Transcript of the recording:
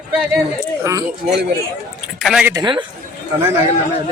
ಕನಾಗಿದ್ದೇನೆ.